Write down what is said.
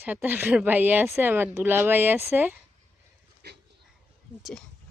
সাথে আপনার ভাইয়া আছে, আমার দুলাভাই আছে।